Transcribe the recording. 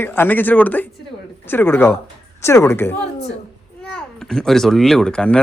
അന്നയ്ക്ക് ഇച്ചിരി കൊടുത്തേ, ഇച്ചിരി കൊടുക്കാവോ? ഇച്ചിരി കൊടുക്കേ, ഒരു സൊല്ലി കൊടുക്ക. അന്ന.